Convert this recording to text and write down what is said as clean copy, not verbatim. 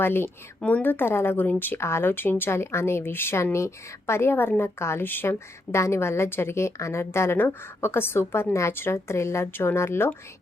ముందు తరాల గురించి ఆలోచించాలి అనే విషయాన్ని, పర్యావరణ కాలుష్యం, దానివల్ల జరిగే అనర్థాలను ఒక super natural thriller జోనర్లో.